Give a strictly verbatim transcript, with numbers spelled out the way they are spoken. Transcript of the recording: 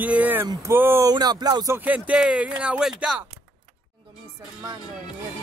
Tiempo, un aplauso, gente, viene la vuelta. Mis hermanos.